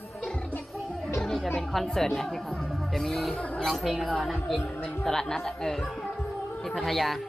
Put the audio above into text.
ที่นี่จะเป็นคอนเสิร์ตนะ ที่เขาจะมีร้องเพลงแล้วก็นั่งกิน เป็นตลาดนัดอะ ที่พัทยา